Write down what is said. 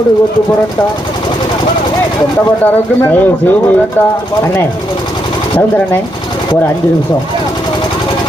கொத்து புரட்டா கொண்டப்பட்ட தயவு செய்து அண்ணே சவுந்தர அண்ணே ஒரு 5 நிமிஷம்.